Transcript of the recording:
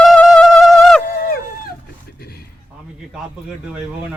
சாமிக்கு காப்பு கேட்டு வைபவம்.